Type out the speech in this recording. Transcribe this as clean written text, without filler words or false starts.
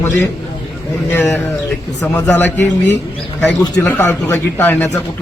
मध्ये एक समज झाला की मी काही गोष्टीला टाळतो का, की टाळण्याचा कुठला.